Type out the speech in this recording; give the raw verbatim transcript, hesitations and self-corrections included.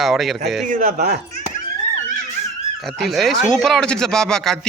உடைக்கிறதுக்கு? கத்திக்குதாப்பா. கத்தியில் ஏய், சூப்பராக உடைச்சிருச்சு பாப்பா கத்தி.